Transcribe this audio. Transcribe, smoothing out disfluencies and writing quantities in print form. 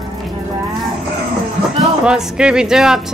What's Scooby-Doo up to?